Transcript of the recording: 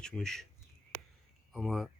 Açmış. Ama.